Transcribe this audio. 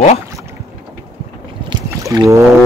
Wow.